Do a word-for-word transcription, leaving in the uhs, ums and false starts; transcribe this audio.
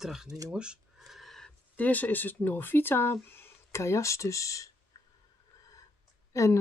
Trachten, jongens. Deze is het Novita Kayastus. En